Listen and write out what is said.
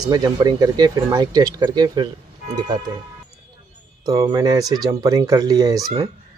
इसमें जंपरिंग करके फिर माइक टेस्ट करके फिर दिखाते हैं। तो मैंने ऐसे जंपरिंग कर ली है इसमें।